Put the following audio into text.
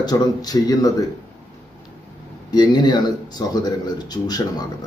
കച്ചവടം ചെയ്യുന്നത് എങ്ങനെയാണ് സഹോദരങ്ങളെ ഒരു ചൂഷണമാകുന്നത്?